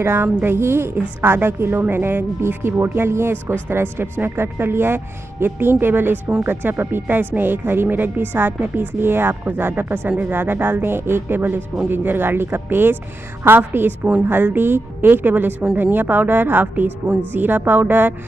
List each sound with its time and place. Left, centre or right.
0.0 s a woman's voice: right